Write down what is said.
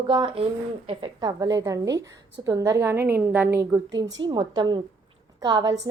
ఏం ఎఫెక్ట్ అవ్వలేదండి. సో తొందరగానే నేను దాన్ని గుర్తించి మొత్తం కావాల్సిన.